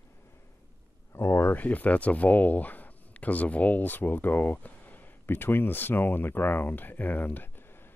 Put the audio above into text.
Or if that's a vole, because the voles will go between the snow and the ground and